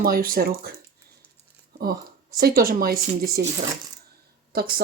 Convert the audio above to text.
Маю сирок. О, цей теж має 70 грам. Так само.